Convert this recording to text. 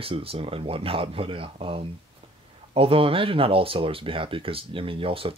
And whatnot. But yeah, although I imagine not all sellers would be happy because, I mean, you also have